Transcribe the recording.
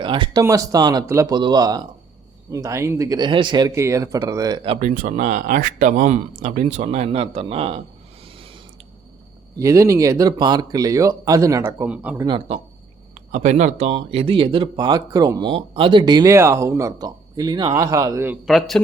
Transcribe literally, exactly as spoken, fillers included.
அஷ்டமஸ்தானத்தில் பொதுவாக இந்த ஐந்து கிரக சேர்க்கை ஏற்படுறது அப்படின்னு சொன்னால், அஷ்டமம் அப்படின்னு சொன்னால் என்ன அர்த்தம்னா, எது நீங்கள் எதிர்பார்க்கலையோ அது நடக்கும் அப்படின்னு அர்த்தம். அப்போ என்ன அர்த்தம்? எது எதிர்பார்க்குறோமோ அது டிலே ஆகும்னு அர்த்தம். இல்லைன்னா ஆகாது, பிரச்சனை.